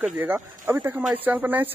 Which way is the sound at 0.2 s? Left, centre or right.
Right.